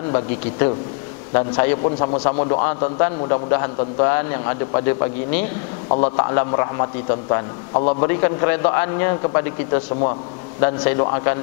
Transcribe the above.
Bagi kita. Dan saya pun sama-sama doa tuan-tuan, mudah-mudahan tuan-tuan yang ada pada pagi ini Allah Ta'ala merahmati tuan-tuan, Allah berikan keredaannya kepada kita semua. Dan saya doakan.